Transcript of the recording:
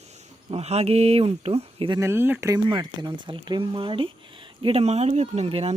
ಹಾಗೇ ಉಂಟು. ಇದನ್ನೆಲ್ಲ ಟ್ರಿಮ್ ಮಾಡ್ತೇನೆ. ಒಂದು ಸಲ ಟ್ರಿಮ್ ಮಾಡಿ ಗಿಡ ಮಾಡಬೇಕು ನನಗೆ. ನಾನು.